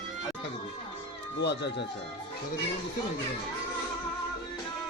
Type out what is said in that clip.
থাকবে। ও আচ্ছা আচ্ছা আচ্ছা। সারা জীবন দিচ্ছে না।